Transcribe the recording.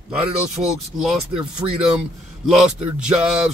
A lot of those folks lost their freedom, lost their jobs.